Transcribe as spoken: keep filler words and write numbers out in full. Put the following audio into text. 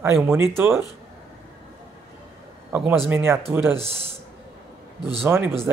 Aí o monitor, algumas miniaturas dos ônibus da